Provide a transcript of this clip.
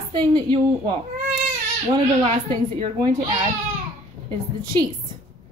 Thing that you, well, one of the last things that you're going to add is the cheese.